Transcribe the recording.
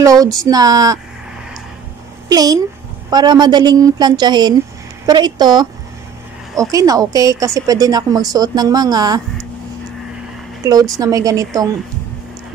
Clothes na plain para madaling plantsahin. Pero ito, okay na okay kasi pwede na ako magsuot ng mga clothes na may ganitong.